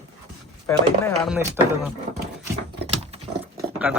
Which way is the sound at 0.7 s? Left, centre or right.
Centre.